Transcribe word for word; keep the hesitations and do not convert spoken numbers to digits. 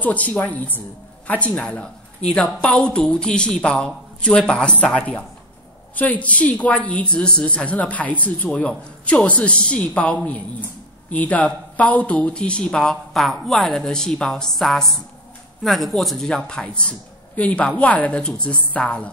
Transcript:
做器官移植，它进来了，你的胞毒 T 细胞就会把它杀掉。所以器官移植时产生的排斥作用就是细胞免疫，你的胞毒 T 细胞把外来的细胞杀死，那个过程就叫排斥，因为你把外来的组织杀了。